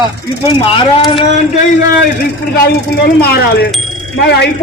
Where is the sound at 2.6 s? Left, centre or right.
Left.